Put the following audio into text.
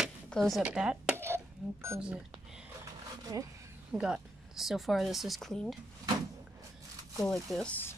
Close up that. Close it. Okay. Got so far this is cleaned. Go like this.